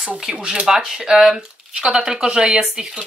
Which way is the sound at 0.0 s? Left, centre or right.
Centre.